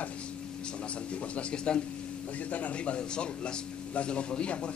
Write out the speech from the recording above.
Que son las antiguas, las que están arriba del sol, las del otro día, por